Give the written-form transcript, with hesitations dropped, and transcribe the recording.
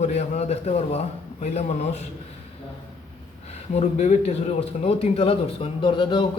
করি, আপনারা দেখতে পারবা, মহিলা মানুষ, মুরব্বী বেটে চুরি করছইন। ও তিনতলা ধরছইন, দরজা দেও।